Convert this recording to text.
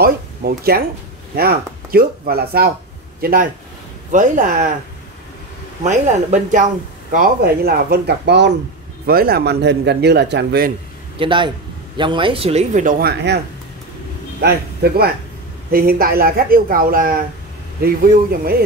Màu trắng nha, trước và là sau trên đây, với là máy là bên trong có về như là vân carbon với là màn hình gần như là tràn viền trên đây. Dòng máy xử lý về đồ họa ha. Đây thưa các bạn, thì hiện tại là khách yêu cầu là review dòng máy.